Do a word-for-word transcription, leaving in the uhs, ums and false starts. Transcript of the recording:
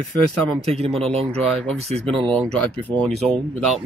The first time I'm taking him on a long drive. Obviously, he's been on a long drive before on his own without me.